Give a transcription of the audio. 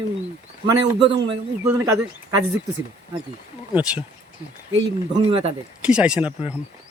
মানে উদ্বোধনের কাজে যুক্ত ছিল আর কি। আচ্ছা। এই ভঙ্গিমা তাদের। কি চাইছেন আপনারা এখন?